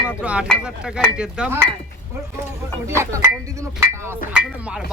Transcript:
মাত্র 8,000 টাকা ইটের দাম। ওটি একটা কোনটি দিনও ফাটা আছে আসলে।